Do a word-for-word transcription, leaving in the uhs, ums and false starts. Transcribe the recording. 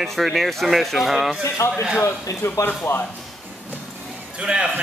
For near submission, huh? Sit up into a, into a butterfly. Two and a half.